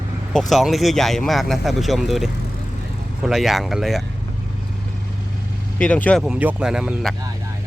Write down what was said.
62 นี่คือใหญ่มากนะท่านผู้ชมดูดิ คนละอย่างกันเลยอะ พี่ต้องช่วยผมยกหน่อยนะมันหนัก ได้ได้.